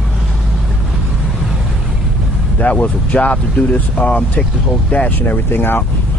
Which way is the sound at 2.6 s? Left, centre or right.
Left.